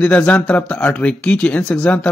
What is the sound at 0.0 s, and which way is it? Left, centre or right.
Speech, centre.